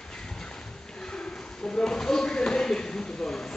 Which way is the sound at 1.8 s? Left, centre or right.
Centre.